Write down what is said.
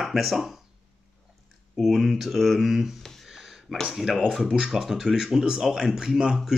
Jagdmesser. Und es geht aber auch für Bushcraft natürlich und ist auch ein prima